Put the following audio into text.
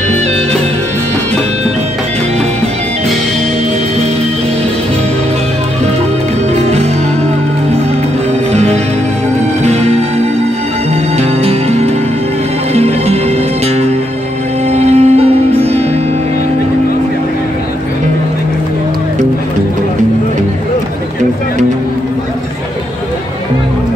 (no speech)